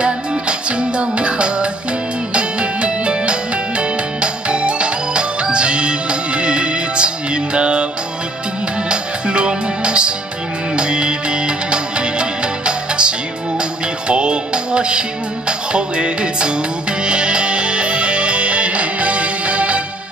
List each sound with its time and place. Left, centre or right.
0.0 s music: right
8.8 s music: right